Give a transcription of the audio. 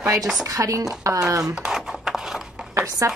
By just cutting or